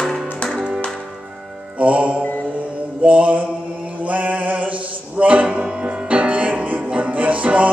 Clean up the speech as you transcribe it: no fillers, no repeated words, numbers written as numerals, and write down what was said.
Oh, one last run, give me one last run.